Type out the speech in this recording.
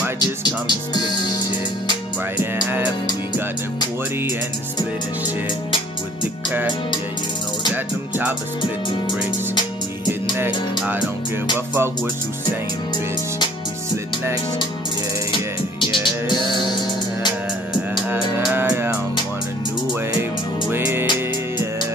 Might just come and split the shit right in half. We got the 40 and the split and shit. With the cat, yeah, you know that them choppers split the bricks. We hit next, I don't give a fuck what you saying, bitch. We slit next, yeah. I'm on a new wave, new wave, yeah.